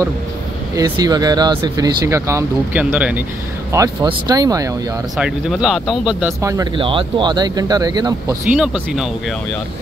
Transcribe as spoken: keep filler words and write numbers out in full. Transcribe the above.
और एसी वगैरह से फिनिशिंग का काम धूप के अंदर है नहीं। आज फर्स्ट टाइम आया हूँ यार साइड विजिट, मतलब आता हूँ बस दस पाँच मिनट के लिए, आज तो आधा एक घंटा रह गया ना, पसीना पसीना हो गया हूँ यार।